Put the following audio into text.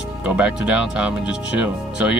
Go back to downtime and just chill. So